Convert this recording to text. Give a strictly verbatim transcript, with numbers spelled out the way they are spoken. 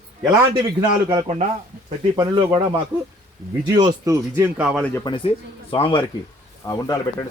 ఎలాంటి విఘ్నాలు కలగకుండా ప్రతి పనిలో కూడా మాకు విజయోస్తు, విజయం కావాలని చెప్పనేసి స్వామివారికి ఆ ఉండ్రాలు పెట్టండి.